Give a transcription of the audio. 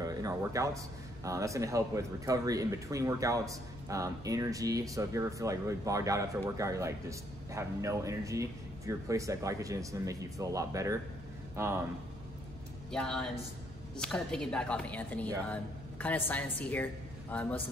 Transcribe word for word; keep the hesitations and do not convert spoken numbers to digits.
In our workouts. Uh, that's gonna help with recovery in between workouts, um, energy. So if you ever feel like really bogged out after a workout, you're like just have no energy. If you replace that glycogen, it's gonna make you feel a lot better. Um, yeah, um, just kind of piggyback off of Anthony. Yeah. Um, kind of sciencey here. Uh, most of